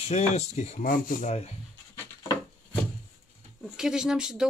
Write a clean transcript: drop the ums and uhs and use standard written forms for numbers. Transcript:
Wszystkich mam tutaj. Kiedyś nam się do